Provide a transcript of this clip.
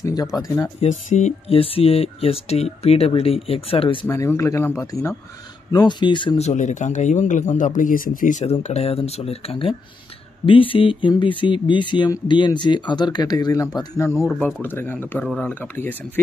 நீங்கள் பார்த்தீங்கன்னா SC, SCA, ST, PWD, ex service man இவங்களுக்கெல்லாம் பார்த்தீங்கன்னா நோ ஃபீஸுன்னு சொல்லியிருக்காங்க. இவங்களுக்கு வந்து அப்ளிகேஷன் ஃபீஸ் எதுவும் கிடையாதுன்னு சொல்லியிருக்காங்க. BC, MBC, BCM, DNC, other கேட்டகரிலாம் பார்த்தீங்கன்னா 100 ரூபாய் கொடுத்துருக்காங்க பெர் ஒரு ஆளுக்கு அப்ளிகேஷன் ஃபீஸ்.